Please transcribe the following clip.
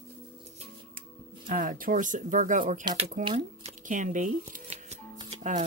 Taurus, Virgo, or Capricorn can be.